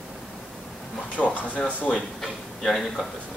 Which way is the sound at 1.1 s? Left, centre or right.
Left.